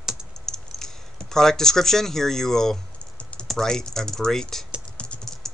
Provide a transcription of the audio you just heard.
Product description, here you will write a great